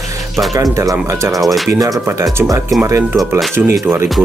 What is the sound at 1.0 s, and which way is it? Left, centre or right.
Speech, right.